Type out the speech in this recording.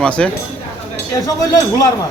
মাছে? এসব হইলে ভুলার মাছ।